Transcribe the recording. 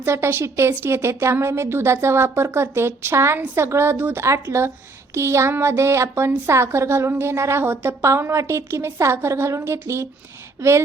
चट अशी टेस्ट येते, त्यामुळे मी दुधाचा वापर करते. छान सगळं दूध आटलं की यामध्ये आपण साखर घालून घेणार आहोत. तर पाऊण वाटी इतकी मी साखर घालून घेतली. वेल.